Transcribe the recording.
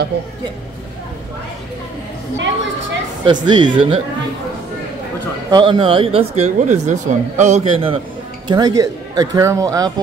Apple? Yeah. That's these, isn't it? Which one? Oh, no, that's good. What is this one? Oh, okay, no, no. Can I get a caramel apple?